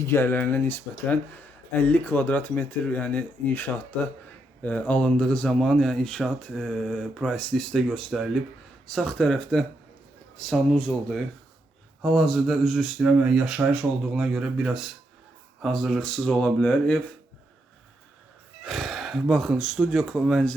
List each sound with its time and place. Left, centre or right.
0.0 s speech: centre
18.6 s speech: centre